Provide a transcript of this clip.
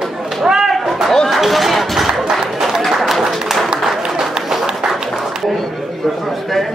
The first.